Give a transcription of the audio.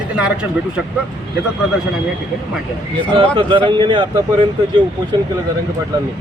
त्यांना आरक्षण भेटू शकतं, त्याचं प्रदर्शन आम्ही या ठिकाणी मांडलेलं आहे. याचा अर्थ जरांगेने आतापर्यंत जे उपोषण केलं जरांगे पाटलांनी.